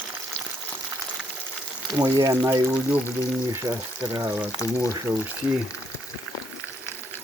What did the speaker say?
Моя найулюбленіша страва, тому що всі.